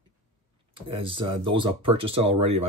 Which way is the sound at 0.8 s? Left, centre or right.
Centre.